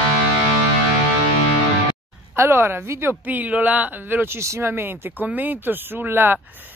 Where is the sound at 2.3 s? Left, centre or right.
Right.